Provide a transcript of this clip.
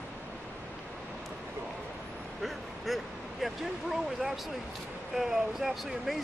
Yeah, Jim Breuer was absolutely amazing.